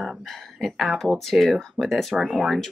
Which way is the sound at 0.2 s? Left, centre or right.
Centre.